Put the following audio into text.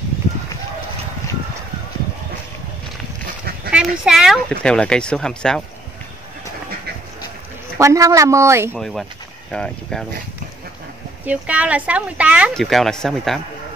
26. Tiếp theo là cây số 26. Hoành thân là 10. 10 hoành. Rồi chiều cao luôn. Chiều cao là 68. Chiều cao là 68.